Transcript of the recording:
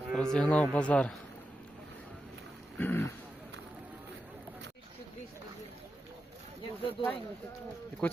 Розігнав базар. Яку